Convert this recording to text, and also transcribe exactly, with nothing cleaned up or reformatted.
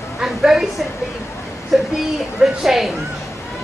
And very simply, to be the change.